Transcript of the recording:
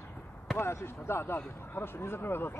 Давай, отлично, да. Хорошо, не закрывай глаза.